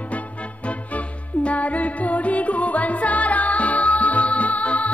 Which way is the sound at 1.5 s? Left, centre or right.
Left.